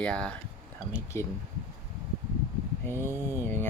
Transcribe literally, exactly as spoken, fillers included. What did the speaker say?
ยาทำให้กิน นี่เป็นไง